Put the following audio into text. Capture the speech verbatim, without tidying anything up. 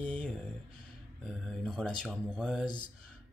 euh, euh, une relation amoureuse.